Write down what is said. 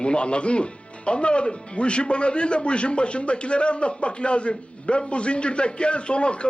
Bunu anladın mı? Anlamadım. Bu işi bana değil de bu işin başındakilere anlatmak lazım. Ben bu zincirdeki en son halka.